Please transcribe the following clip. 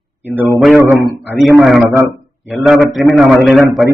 இந்த உபயோகம் அதிகமானதால் எல்லாவற்றையுமே நாம் அதிலே தான் பதிவு.